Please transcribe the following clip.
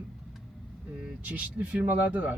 Çeşitli firmalarda da var.